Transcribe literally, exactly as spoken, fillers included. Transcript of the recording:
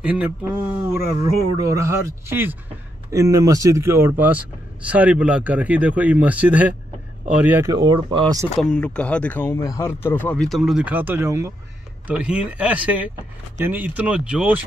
इनने पूरा रोड और हर चीज़ इनने मस्जिद के और पास सारी ब्लॉक कर रखी। देखो ये मस्जिद है और यह के और पास तुम लोग कहाँ दिखाऊं मैं, हर तरफ अभी तुम लोग दिखाता जाऊंगा। तो ही ऐसे यानी इतना जोश।